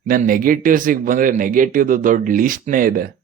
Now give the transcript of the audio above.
ಇನ್ನು ನೆಗೆಟಿವ್ಸಿಗೆ ಬಂದರೆ ನೆಗೆಟಿವ್ದು ದೊಡ್ಡ ಲಿಸ್ಟ್ನೇ ಇದೆ.